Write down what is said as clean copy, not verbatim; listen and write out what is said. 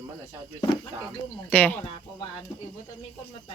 มันน่ะชาอยู่ มันก็อยู่หม่อง แต่ โตล่ะเพราะว่าอันบ่ต้องมีคนมา